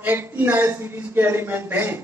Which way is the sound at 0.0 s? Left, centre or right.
Right.